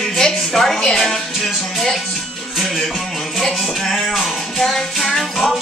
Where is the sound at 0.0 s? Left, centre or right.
Centre.